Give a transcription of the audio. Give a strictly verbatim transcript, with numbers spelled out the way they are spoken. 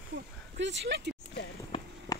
Cosa ci metti?